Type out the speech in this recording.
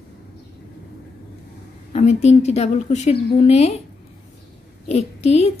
আমি 3টি double crochet বুনে একটি